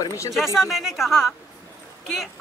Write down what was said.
जैसा मैंने कहा कि।